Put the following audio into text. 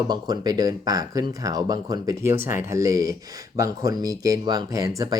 บางคนไปเดินป่าขึ้นเขา บางคนไปเที่ยวชายทะเล บางคนมีเกณฑ์วางแผนจะไป